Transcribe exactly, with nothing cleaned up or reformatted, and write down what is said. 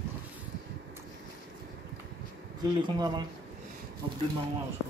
फिर लिखूंगा मैं, अपडेट मांगूंगा उसको।